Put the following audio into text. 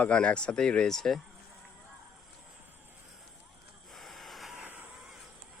বাগান একসাথেই রয়েছে।